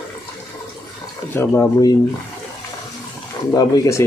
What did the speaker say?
At saka baboy. Yung baboy kasi.